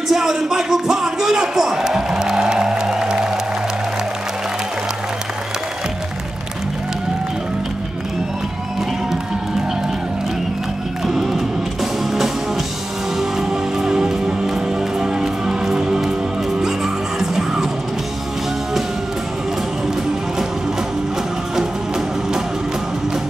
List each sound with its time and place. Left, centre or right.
0.1 s a man's voice: centre
2.5 s music: centre
11.1 s music: centre
21.5 s music: centre